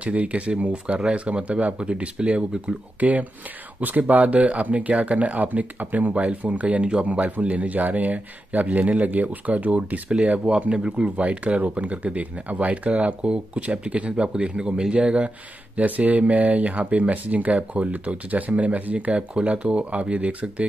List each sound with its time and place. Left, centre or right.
0.0 s speech: right
3.0 s speech: right
10.5 s speech: centre
11.1 s speech: right